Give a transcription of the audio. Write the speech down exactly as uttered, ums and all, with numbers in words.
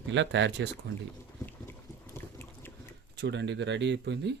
ఇలా తయారు చేసుకోండి. చూడండి, ఇది రెడీ అయిపోయింది.